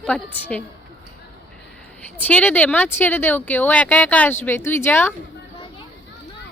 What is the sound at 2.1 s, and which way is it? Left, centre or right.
Speech, centre.